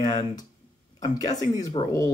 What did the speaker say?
And I'm guessing these were old.